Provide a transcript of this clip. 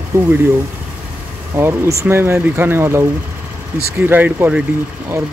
2 video, और उसमें मैं दिखाने वाला हूँ इसकी राइड क्वालिटी और।